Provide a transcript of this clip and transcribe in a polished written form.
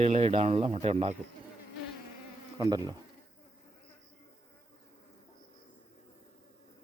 ഇടാനുള്ള മുട്ട ഉണ്ടാക്കും. കണ്ടല്ലോ.